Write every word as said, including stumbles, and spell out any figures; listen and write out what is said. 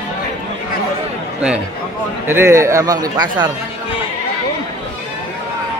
Nih, jadi emang di pasar.